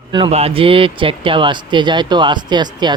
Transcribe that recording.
বাজে 4টা বাজতে যায়, তো আস্তে আস্তে।